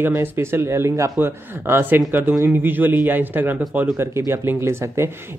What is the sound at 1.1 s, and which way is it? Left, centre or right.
A man's voice, right.